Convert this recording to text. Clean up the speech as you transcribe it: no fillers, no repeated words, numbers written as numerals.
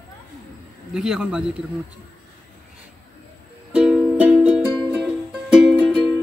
দেখি এখন বাজিয়ে কীরকম হচ্ছে।